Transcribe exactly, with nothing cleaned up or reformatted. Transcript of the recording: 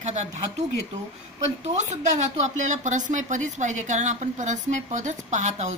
एखादा धातू घेतो, पण तो सुद्धा धातू आपल्याला परस्मैपदीच पाहिजे, कारण आपण परस्मैपदच पाहत आहोत.